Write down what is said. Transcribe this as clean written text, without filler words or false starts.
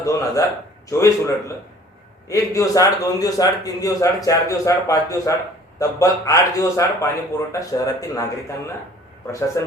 2024 उलटलं. एक दिवस आड, 2 दिवस आड, 3 दिवस आड, 4 दिवस आड, 5 दिवस आड, तब्बल 8 दिवस आड पाणी पुरवठा शहरातील नागरिकांना प्रशासन.